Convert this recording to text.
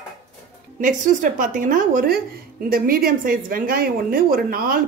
next step பார்த்தீங்கன்னா ஒரு இந்த மீடியம் சைஸ் வெங்காயம் ஒன்று, ஒரு 4